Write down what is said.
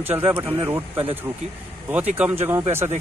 चल रहा है, बट हमने रोड पहले थ्रू की। बहुत ही कम जगहों पे ऐसा।